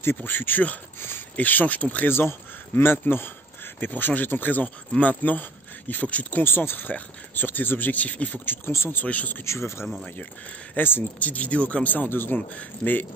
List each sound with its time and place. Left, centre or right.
0.0 s speech: left
2.0 s speech: left
3.8 s speech: left
6.4 s speech: left
7.9 s speech: left
8.6 s speech: left
9.0 s speech: left
9.4 s speech: left
10.8 s speech: left
11.1 s speech: left